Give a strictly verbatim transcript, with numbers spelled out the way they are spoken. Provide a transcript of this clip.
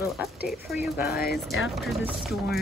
Little update for you guys after the storm.